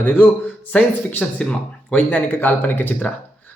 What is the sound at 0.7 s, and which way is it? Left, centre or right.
Speech, left.